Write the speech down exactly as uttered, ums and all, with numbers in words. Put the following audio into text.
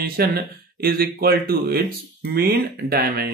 Is equal to its mean dimension.